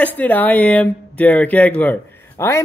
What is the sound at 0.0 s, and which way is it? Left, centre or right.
Speech, centre.